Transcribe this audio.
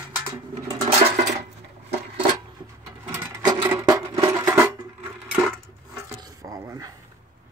It's falling.